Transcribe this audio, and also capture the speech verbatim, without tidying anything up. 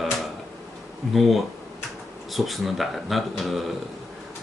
Но, собственно, да, надо,